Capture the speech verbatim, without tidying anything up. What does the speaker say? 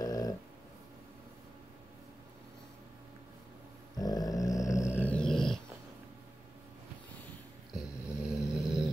(no speech)